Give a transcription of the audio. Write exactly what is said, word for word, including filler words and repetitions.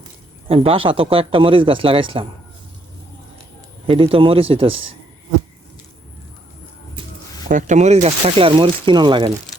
আমি বাসা তো কয়েকটা মরিচ গাছ লাগাইছিলাম, এটি তো মরিচ হইতেছে। কয়েকটা মরিচ গাছ থাকলে আর মরিচ কিনন লাগে না।